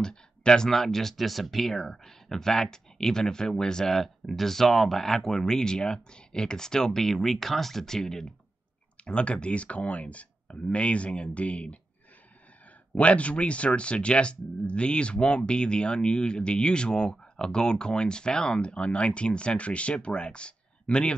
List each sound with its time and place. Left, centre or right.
0.0 s a sound: centre
0.7 s speech: centre
9.0 s speech: left
12.9 s speech: left